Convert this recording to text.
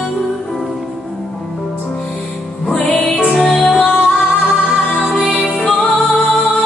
Wait a while before.